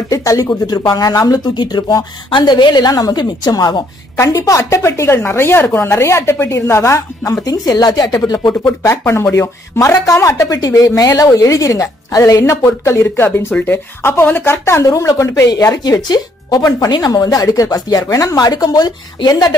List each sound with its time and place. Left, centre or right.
0.1 s speech: left
0.7 s speech: left
1.5 s a woman's voice: left
2.9 s a woman's voice: left
4.2 s a woman's voice: left
7.4 s speech: left
8.9 s a woman's voice: left
18.3 s a woman's voice: left